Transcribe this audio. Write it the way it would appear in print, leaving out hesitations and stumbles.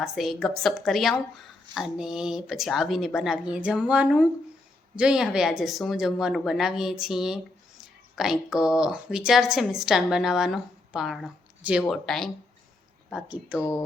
પાસે ગપસપ કરી આવું અને પછી આવીને બનાવીએ જમવાનું. જોઈએ હવે આજે શું જમવાનું બનાવીએ છીએ. કંઈક વિચાર છે મિષ્ટાન બનાવવાનો, પણ જેવો ટાઈમ. બાકી તો.